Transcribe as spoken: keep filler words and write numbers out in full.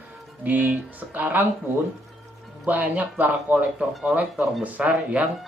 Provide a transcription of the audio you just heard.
Di sekarang pun banyak para kolektor-kolektor besar yang